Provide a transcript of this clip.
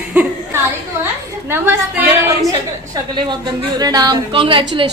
नमस्ते, शक्लें बहुत गंदी हो रही है। प्रणाम, कॉन्ग्रेचुलेशन।